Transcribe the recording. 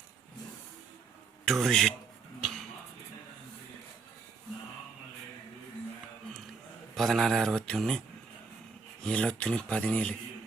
2 digit 16 61 71 17.